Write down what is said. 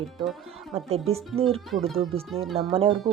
ಇಟ್ಟು ಮತ್ತು ಬಿಸಿನೀರು ಕುಡಿದು, ಬಿಸಿನೀರು ನಮ್ಮ ಮನೆಯವ್ರಿಗೂ.